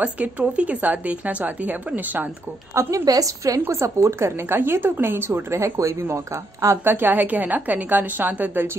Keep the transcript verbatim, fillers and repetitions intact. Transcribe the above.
के ट्रॉफी के साथ देखना चाहती है वो निशांत को। अपने बेस्ट फ्रेंड को सपोर्ट करने का ये तो नहीं छोड़ रहे हैं कोई भी मौका। आपका क्या है कहना कनिका, निशांत और दलजीत?